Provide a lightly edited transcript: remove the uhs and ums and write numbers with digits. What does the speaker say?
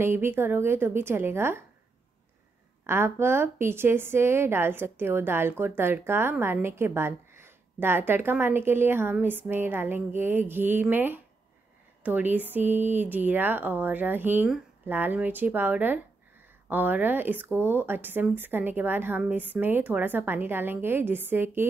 नहीं भी करोगे तो भी चलेगा। आप पीछे से डाल सकते हो दाल को तड़का मारने के बाद। तड़का मारने के लिए हम इसमें डालेंगे घी में थोड़ी सी जीरा और हींग, लाल मिर्ची पाउडर, और इसको अच्छे से मिक्स करने के बाद हम इसमें थोड़ा सा पानी डालेंगे जिससे कि।